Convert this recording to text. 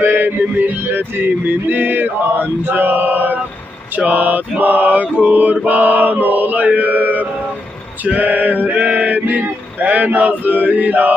Benim milletimindir ancak. Çatma kurban olayım, çehrenin en azı hilal.